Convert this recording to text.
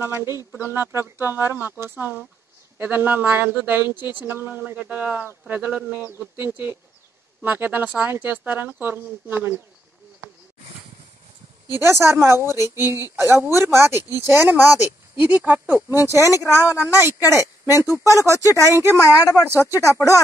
ఇప్పుడున్న ప్రభుత్వం వారు మా కోసం ఏదన్నా మా యందు దయించి చిన్నమునిగడ్డ ప్రజలని గుర్తించి మాకు ఏదైనా సాయం చేస్తారని కోరుకుంటున్నామండి. ఇదే సార్ మా ఊరి, ఆ ఊరి మాది, ఈ చేను మాది, ఇది కట్టు. మేము చేనికి రావాలన్నా ఇక్కడే. మేము తుప్పలకు వచ్చే టైంకి మా ఏడబడిసి వచ్చేటప్పుడు.